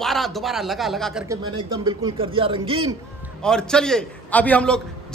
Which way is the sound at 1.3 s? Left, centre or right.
Centre.